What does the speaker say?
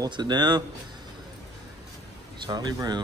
Bolts it down. Charlie Brown.